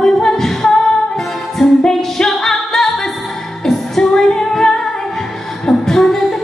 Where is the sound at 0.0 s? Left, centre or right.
Centre.